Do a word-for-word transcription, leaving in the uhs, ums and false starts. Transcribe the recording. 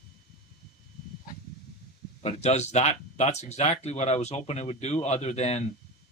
But it does that. That's exactly what I was hoping it would do, other than